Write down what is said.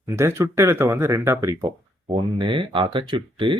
இந்த சுட்டெழுத்தை வந்து ரெண்டா பிரிப்போம். ஒன்று அகச்சுட்டு,